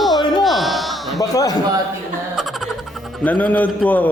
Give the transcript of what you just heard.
Okay na. Baka nanonood po ako.